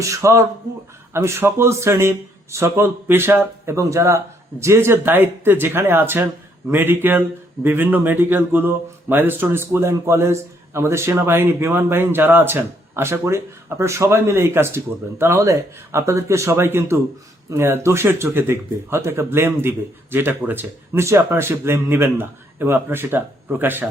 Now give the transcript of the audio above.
আমি সকল শ্রেণীর, সকল পেশার এবং যারা যে যে দায়িত্বে যেখানে আছেন, মেডিকেল, বিভিন্ন মেডিকেলগুলো, milestone school and college, আমাদের সেনাবাহিনী, বিমান বাহিনী যারা আছেন, আশা করি আপনারা সবাই মিলে এই কাজটি করবেন। তাহলে আপনাদেরকে সবাই কিন্তু দোষের চোখে দেখবে, হয়তো একটা ব্লেম দিবে যেটা করেছে। নিশ্চয়ই আপনারা সে ব্লেম নেবেন না এবং আপনারা সেটা প্রকাশ্যে।